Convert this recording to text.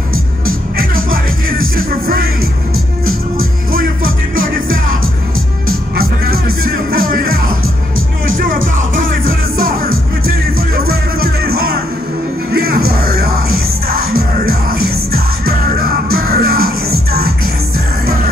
Ain't nobody getting shit for free. Pull your fucking organs out. I forgot the shit. Pour it out. You know what you're about. Pussy for the salt. You titty for your red fucking heart. Yeah. Murder. Murder. Murder. Murder.